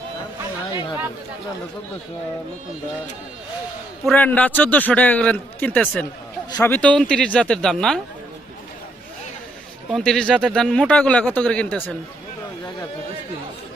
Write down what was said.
পুরানটা 1400 টাকা করে কিনতেছেন। সবই তো 29 জাতের ধান না? 29 জাতের ধান। মোটাগুলা কত করে কিনতেছেন?